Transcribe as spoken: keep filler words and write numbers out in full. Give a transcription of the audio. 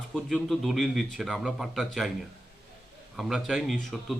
পর্যন্ত দলিল দিচ্ছে না। আমরা পাট্টা চাই না, আমরা চাই নিঃশর্ত।